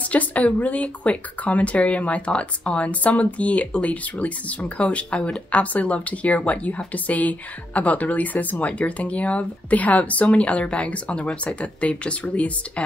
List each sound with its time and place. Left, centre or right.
0.1 s speech: left